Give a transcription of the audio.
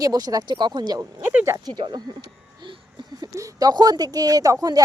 গিয়ে বসে থাকছে, কখন যাবো, এই তো যাচ্ছি চলো। তখন থেকে।